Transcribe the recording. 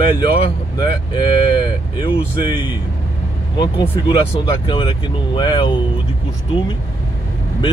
Melhor, né? Eu usei uma configuração da câmera que não é o de costume.